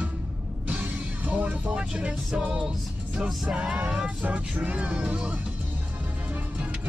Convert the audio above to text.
Poor unfortunate souls, so sad, so true.